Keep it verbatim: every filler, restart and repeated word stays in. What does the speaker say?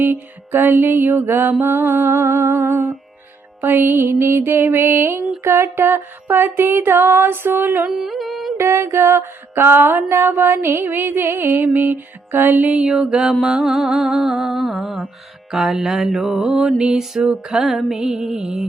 కలియుగమా. పైనిదే వెంకట పతిదాసులుండగా కానవనివిదేమి కలియుగమా. కలలోని సుఖమే.